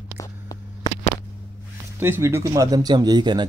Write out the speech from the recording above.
तो इस वीडियो के माध्यम से हम यही कहना।